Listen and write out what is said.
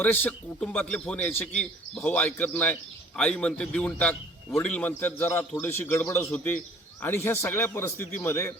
बरेचसे कुटुंबातले फोन यायचे की भाऊ ऐकत नाही, आई म्हणते देऊन टाक, वडील म्हणतात जरा थोडीशी गडबडच होती. आणि ह्या सगळ्या परिस्थितीमध्ये.